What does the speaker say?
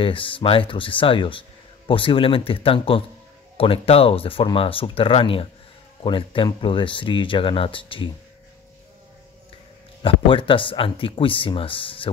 Maestros y sabios posiblemente están conectados de forma subterránea con el templo de Sri Jagannath Ji. Las puertas antiquísimas se